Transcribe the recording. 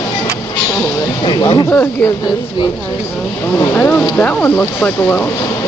Look at this sweetheart. I don't, that one looks like a Welch.